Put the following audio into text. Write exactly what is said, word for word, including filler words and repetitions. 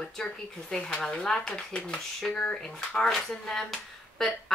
With jerky because they have a lot of hidden sugar and carbs in them, but